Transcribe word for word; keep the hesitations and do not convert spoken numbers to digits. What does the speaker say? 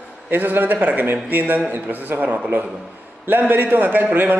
Eso solamente es para que me entiendan el proceso farmacológico. Lambert-Eaton acá el problema.